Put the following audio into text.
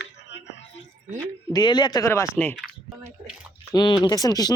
Daily একটা করে বাঁশ নেই। দেখছেন কি সুন্দর।